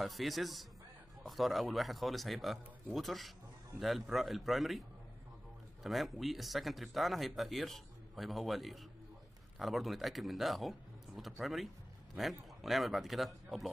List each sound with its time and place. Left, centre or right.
0.0 s speech: centre
5.9 s speech: centre